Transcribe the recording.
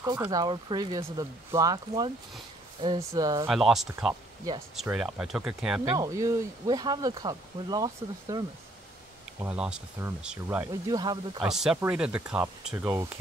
Because our previous, the black one, is... I lost the cup. Yes. Straight up. I took it camping. No, we have the cup. We lost the thermos. Oh, I lost the thermos. You're right. We do have the cup. I separated the cup to go